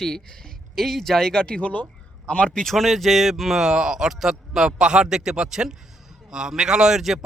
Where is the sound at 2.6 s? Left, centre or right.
Centre.